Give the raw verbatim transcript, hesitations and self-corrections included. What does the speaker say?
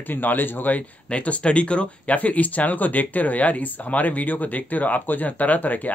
Knowledge होगा ही, नहीं तो स्टडी करो या फिर इस चैनल को देखते रहो यार, इस हमारे वीडियो को देखते रहो, आपको जो है तरह तरह के।